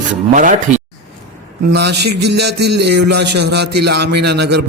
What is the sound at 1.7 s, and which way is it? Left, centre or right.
A man's voice, right.